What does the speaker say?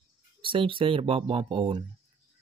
ផ្សេងៗរបស់បងប្អូន។